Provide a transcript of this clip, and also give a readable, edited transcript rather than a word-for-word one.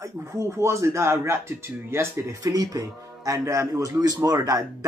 Who was it that I reacted to yesterday? Felipe. And it was Luis Moura that